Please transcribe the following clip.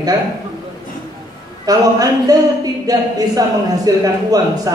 Kalau Anda tidak bisa menghasilkan uang.